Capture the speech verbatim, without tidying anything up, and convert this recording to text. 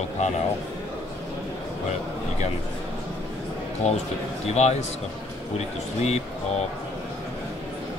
Panel where you can close the device or put it to sleep or.